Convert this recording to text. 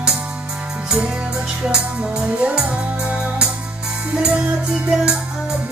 Девочка моя, для тебя.